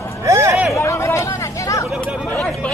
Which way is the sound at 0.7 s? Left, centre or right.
Left.